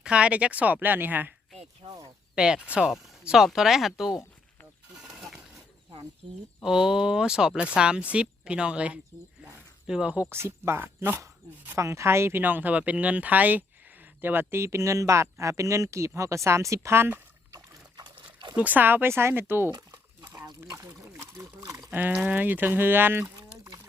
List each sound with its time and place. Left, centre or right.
0.0 s speech: centre
2.3 s speech: centre
4.9 s goat: centre
6.6 s speech: centre
9.4 s a sound: centre
10.2 s speech: right
11.8 s speech: right
17.9 s a sound: right
18.5 s speech: centre
20.7 s a sound: right
21.9 s speech: right